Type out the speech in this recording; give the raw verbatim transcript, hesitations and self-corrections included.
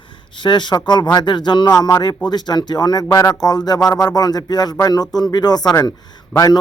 সে সকল ভাইদের জন্য আমার এই প্রতিষ্ঠানটি। অনেক ভাইরা কল দিয়ে বারবার বলেন যে পিয়াস ভাই, নতুন ভিডিও ছাড়েন ভাই।